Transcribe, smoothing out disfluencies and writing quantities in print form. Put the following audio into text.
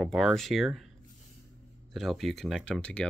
Bars here that help you connect them together.